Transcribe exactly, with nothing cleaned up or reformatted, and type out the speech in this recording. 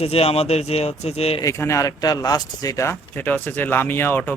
যে আমাদের যে হচ্ছে যে এখানে আরেকটা লাস্ট যেটা, সেটা হচ্ছে যে লামিয়া অটো।